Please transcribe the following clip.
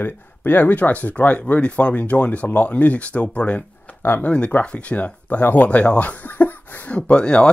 But yeah, Ridge Racer is great, really fun. I've been enjoying this a lot. The music's still brilliant. I mean, the graphics, you know, they are what they are. But, you know, I